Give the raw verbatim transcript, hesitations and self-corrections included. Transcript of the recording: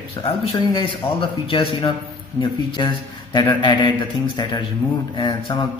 So I'll be showing you guys all the features, you know, new features that are added, the things that are removed, and some of